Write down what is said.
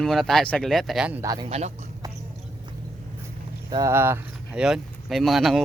Muna tayo saglit. Ayan, ang daming manok. Ayun, may mga nangu.